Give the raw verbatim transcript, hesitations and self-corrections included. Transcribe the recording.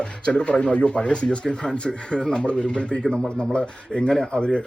ചിലർ പറയുന്നു, അയ്യോ, പഴയ C S K fans നമ്മൾ വരുമ്പോഴത്തേക്ക് നമ്മൾ നമ്മളെ എങ്ങനെ അവർ.